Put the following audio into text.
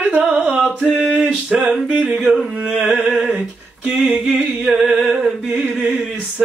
de ateşten bir gömlek giyebilirsen.